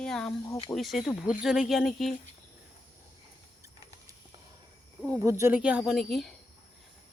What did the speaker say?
আৰম্ভ কৰিছে। এইটো ভোট জলকীয়া নেকি? ভোট জলকীয়া হ'ব নেকি?